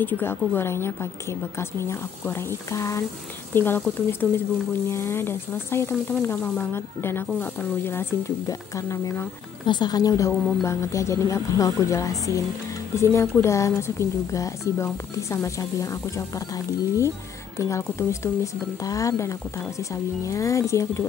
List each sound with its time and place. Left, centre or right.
0.0 s a woman's voice: left
3.5 s speech: left
6.7 s speech: left
8.5 s a woman's voice: left
9.7 s a woman's voice: left
12.9 s a woman's voice: left